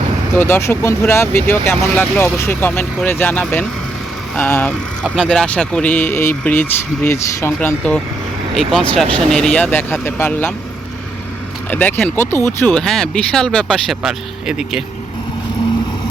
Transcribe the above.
তো দর্শক বন্ধুরা, ভিডিও কেমন লাগলো অবশ্যই কমেন্ট করে জানাবেন। আপনাদের আশা করি এই ব্রিজ সংক্রান্ত এই কনস্ট্রাকশন এরিয়া দেখাতে পারলাম। দেখেন কত উঁচু, হ্যাঁ বিশাল ব্যাপার স্যাপার এদিকে।